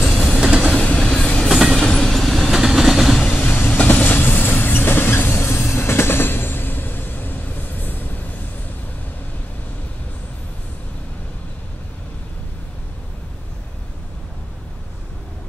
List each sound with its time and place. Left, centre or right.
0.4 s train: right
0.7 s train: centre
1.5 s train: centre
1.8 s train: centre
2.5 s train: centre
3.3 s train: left